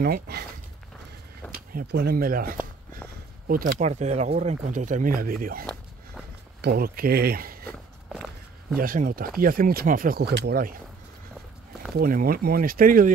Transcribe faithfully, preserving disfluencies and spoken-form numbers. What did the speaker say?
No, voy a ponerme la otra parte de la gorra en cuanto termine el vídeo, porque ya se nota, aquí hace mucho más fresco que por ahí. Pone Monasterio de